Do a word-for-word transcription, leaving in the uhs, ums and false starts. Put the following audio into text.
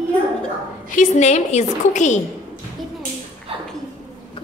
His name is Cookie. His name is Cookie.